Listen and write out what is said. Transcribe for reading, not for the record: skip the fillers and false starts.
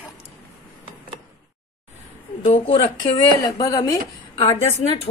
Dough को रखे हुए लगभग हमें 8-10 मिनट।